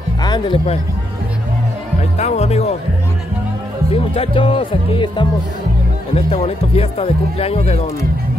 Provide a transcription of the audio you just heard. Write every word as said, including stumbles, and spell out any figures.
Ándele pues. Ahí estamos, amigos. Sí, muchachos, aquí estamos en esta bonita fiesta de cumpleaños de don